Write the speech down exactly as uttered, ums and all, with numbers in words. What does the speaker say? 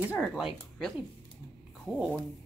These are like really cool.